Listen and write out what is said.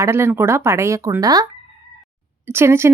కాడలను కూడా పడేయకుండా చిన్న చిన్న.